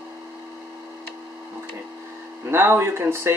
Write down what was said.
Okay, now you can save.